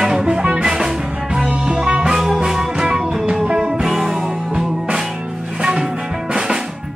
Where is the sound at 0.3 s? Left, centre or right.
Right.